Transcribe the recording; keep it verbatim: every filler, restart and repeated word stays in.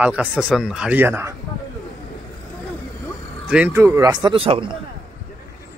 কালকা ষ্টেচন, হাৰিয়ানা। ট্ৰেইনটো ৰাস্তাটো চাওক না।